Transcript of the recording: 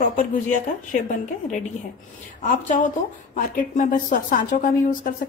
Proper gujiya का shape बन के रेडी है। आप चाहो तो मार्केट में बस सांचों का भी यूज कर सकते।